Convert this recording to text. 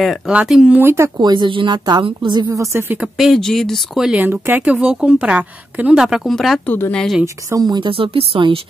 Lá tem muita coisa de Natal, inclusive você fica perdido escolhendo o que é que eu vou comprar, porque não dá pra comprar tudo, né, gente? Que são muitas opções.